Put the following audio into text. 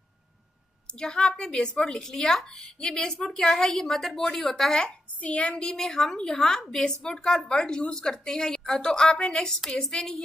यहाँ आपने बेसबोर्ड लिख लिया। ये बेसबोर्ड क्या है? ये मदरबोर्ड ही होता है। CMD में हम यहाँ बेसबोर्ड का वर्ड यूज करते हैं। तो आपने नेक्स्ट स्पेस देनी है।